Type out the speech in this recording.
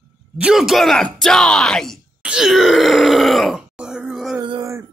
You're gonna die! Yeah!